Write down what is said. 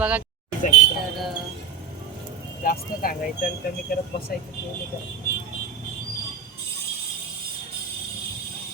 बघा तर जास्त सांगायचं आणि कमी करत बसायचं ते नाही करत.